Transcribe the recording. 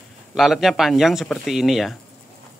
Lalatnya panjang seperti ini ya.